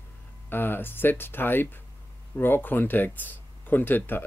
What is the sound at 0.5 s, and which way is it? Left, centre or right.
Speech, left.